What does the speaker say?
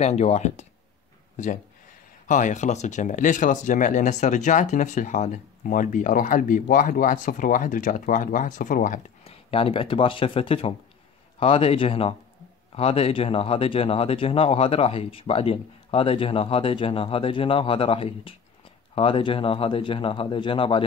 عندي واحد. زين، هاي خلص الجمع. ليش خلص الجمع؟ لأن هسه رجعت لنفس الحالة مال B، أروح على ال B 1 1 0 1، رجعت 1 1 0 1، يعني باعتبار شفتتهم. هذا اجى هنا، هذا اجى هنا، هذا اجى هنا، هذا اجى هنا، وهذا راح هيك. بعدين هذا اجى هنا، هذا اجى هنا، هذا اجى هنا، وهذا راح هيك. هذا اجى هنا، هذا اجى هنا، هذا اجى هنا، بعدين.